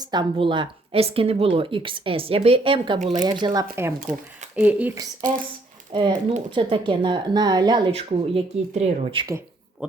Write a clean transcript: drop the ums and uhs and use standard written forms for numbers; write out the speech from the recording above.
Там була, S не було, XS. Якби М була, я взяла б М-ку. І XS, ну, це таке на лялечку, якій 3 рочки. От.